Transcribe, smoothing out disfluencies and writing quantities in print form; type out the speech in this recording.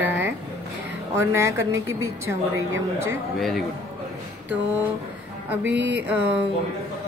रहा है और नया करने की भी इच्छा हो रही है मुझे। Very good. तो अभी।